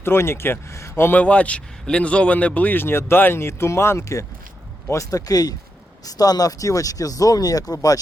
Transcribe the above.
Троніки, омивач, лінзоване ближнє, дальні, туманки. Ось такий стан автівочки ззовні, як ви бачите.